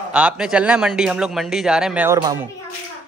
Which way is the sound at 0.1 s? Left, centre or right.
Centre.